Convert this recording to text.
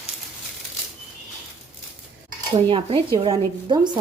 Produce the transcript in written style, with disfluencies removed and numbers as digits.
તો અહીંયા આપણે ચેવડાને એકદમ